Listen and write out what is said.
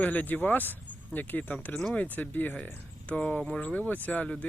Вигляді вас, який там тренується, бігає, то, можливо, ця людина.